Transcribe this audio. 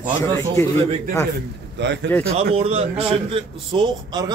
Fazla soğukta da beklemeyelim. Geç. Abi orada şimdi soğuk arka.